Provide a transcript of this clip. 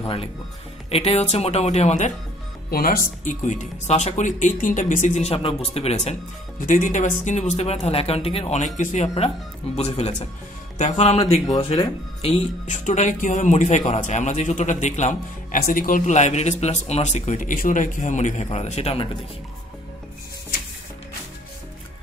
ঘরে লিখবো। এটাই হচ্ছে মোটামুটি আমাদের owners equity. So আশা করি এই তিনটা বেসিক জিনিস আপনারা বুঝতে পেরেছেন। যদি এই তিনটা বেসিক জিনিস বুঝতে পারেন, তাহলে অ্যাকাউন্টিং এর অনেক কিছুই আপনারা বুঝে ফেলেছেন। তো এখন আমরা দেখবো আসলে এই সূত্রটাকে কিভাবে মডিফাই করা যায়। আমরা যে সূত্রটা দেখলাম asset equal to liabilities plus owner's equity, এই সূত্রটাকে কিভাবে মডিফাই করা যায় সেটা আমরা একটু দেখি।